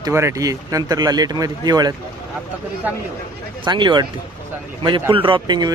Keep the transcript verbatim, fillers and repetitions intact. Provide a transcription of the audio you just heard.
Variety नंतरला लेटमध्ये हिवाळ्यात? आता तरी चांगली होती. चांगली वाटते. चांगली. म्हणजे फुल ड्रॉपिंग.